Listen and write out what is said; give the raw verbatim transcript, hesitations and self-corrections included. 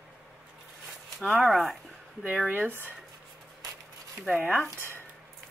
All right, there is that.